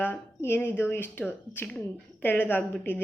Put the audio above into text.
ಏನಿದು ಇಷ್ಟು ಚಿಕ್ಕ ತೆಳ್ಳಗಾಗ್ಬಿಟ್ಟಿದೆ.